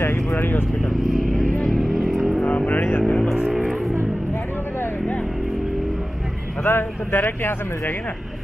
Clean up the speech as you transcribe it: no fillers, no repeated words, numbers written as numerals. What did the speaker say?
जाएगी बुराड़ी हॉस्पिटल। हाँ बुराड़ी जाते हैं ना बस। पता है तो डायरेक्ट यहाँ से मिल जाएगी ना।